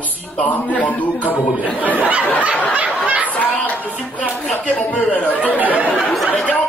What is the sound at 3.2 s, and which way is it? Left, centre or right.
Speech, left.